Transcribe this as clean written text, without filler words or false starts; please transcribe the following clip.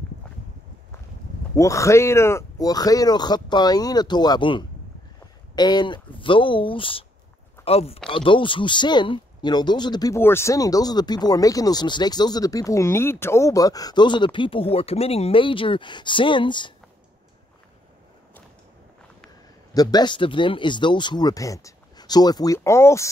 وَخَيْرُ الْخَطَّائِينَ التَّوَّابُونَ. And those of those who sin, you know, those are the people who are sinning. Those are the people who are making those mistakes. Those are the people who need tawbah. Those are the people who are committing major sins. The best of them is those who repent. So if we all